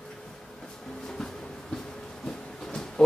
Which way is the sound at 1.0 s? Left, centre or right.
Centre.